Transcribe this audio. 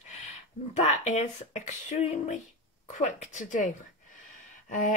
That is extremely quick to do.